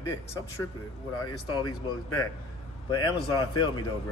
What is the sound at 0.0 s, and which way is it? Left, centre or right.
Speech, centre.